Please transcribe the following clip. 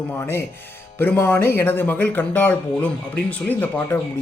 பெருமானே பெருமானே எனது மகள் கண்டாள் போலும் அப்படின்னு சொல்லி இந்த பாட்டை.